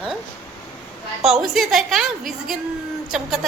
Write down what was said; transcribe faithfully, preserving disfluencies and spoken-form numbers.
पाऊस येत आहे का? वीज गिन चमकत.